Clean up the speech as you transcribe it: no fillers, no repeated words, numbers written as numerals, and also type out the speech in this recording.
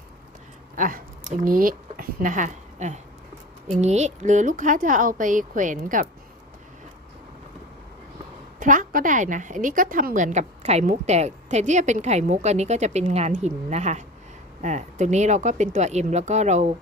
อ่ะอย่างนี้นะคะอ่ะ อย่างนี้หรือลูกค้าจะเอาไปแขวนกับ พระก็ได้นะ อันนี้ก็ทำเหมือนกับไข่มุก แต่แทนที่จะเป็นไข่มุก อันนี้ก็จะเป็นงานหินนะคะ ตรงนี้เราก็เป็นตัว M แล้วก็เรา